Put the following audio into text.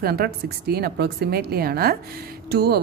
116 approximately ആണ്. 2.